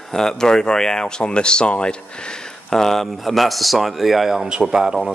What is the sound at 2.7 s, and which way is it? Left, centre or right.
Speech, centre.